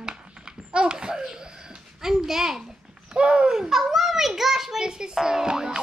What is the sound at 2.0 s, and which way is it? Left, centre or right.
Speech, centre.